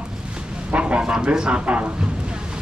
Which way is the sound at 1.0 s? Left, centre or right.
Right.